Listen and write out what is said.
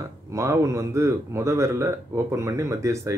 மாவுன் வந்து முத விரலை ஓப்பன் பண்ணி மத்திய ஸ்தாயி.